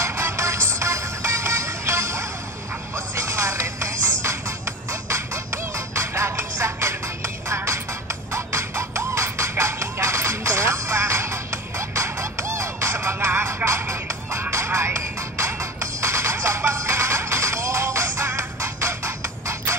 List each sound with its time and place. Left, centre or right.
0.0 s music: right